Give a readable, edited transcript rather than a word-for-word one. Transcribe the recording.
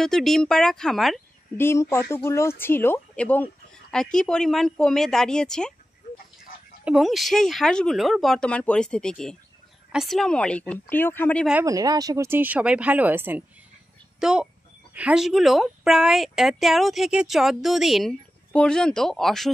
যেহেতু ডিম পাড়া খামার, ডিম কতগুলো ছিল এবং কি পরিমাণ কমে দাঁড়িয়েছে এবং সেই হাঁসগুলোর বর্তমান পরিস্থিতি কী। আসসালামু আলাইকুম প্রিয় খামারি ভাই বোনেরা, আশা করছি সবাই ভালো আছেন। তো হাঁসগুলো প্রায় 13 থেকে 14 দিন পর্যন্ত অসুস্থ।